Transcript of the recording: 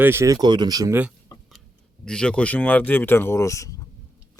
Şeyi koydum şimdi. Cüce koşun var diye bir tane horoz.